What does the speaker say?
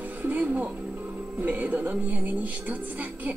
でもメイドの土産に一つだけ。